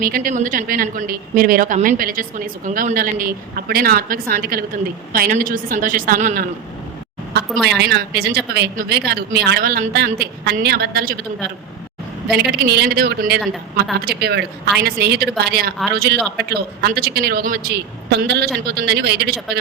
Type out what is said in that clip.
మీకంటే ముందు చనిపోయాను అనుకోండి, మీరు వేరొక అమ్మాయిని పెళ్లి చేసుకుని సుఖంగా ఉండాలండి. అప్పుడే నా ఆత్మకి శాంతి కలుగుతుంది. పైనుండి చూసి సంతోషిస్తాను అన్నాను. అప్పుడు మా ఆయన, నిజం చెప్పవే, నువ్వే కాదు మీ ఆడవాళ్ళంతా అంతే, అన్ని అబద్ధాలు చెబుతుంటారు. వెనకటికి నీలాంటిదే ఒకటి ఉండేదంట, మా తాత చెప్పేవాడు. ఆయన స్నేహితుడు భార్య ఆ రోజుల్లో అప్పట్లో అంత చిక్కని రోగం వచ్చి తొందరలో చనిపోతుందని వైద్యుడు చెప్పగా.